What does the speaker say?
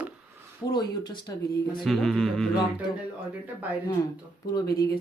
পুরো ইউট্রাসটা বেরিয়ে গেছিল, রক্ত ইন্টারনাল অর্গানটা বাইরে ঝুলতো। পুরো বেরিয়ে গেছিল।